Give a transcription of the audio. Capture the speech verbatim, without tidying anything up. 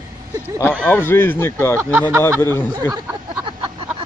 А, а в жизни как? Не на набережной.